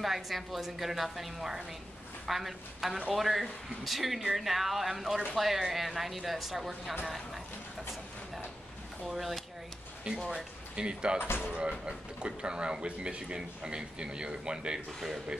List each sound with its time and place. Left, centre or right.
0.0 s a woman's voice: centre
9.0 s a woman's voice: centre
10.3 s speech: centre
11.1 s speech: left
11.4 s speech: centre
14.9 s a woman's voice: centre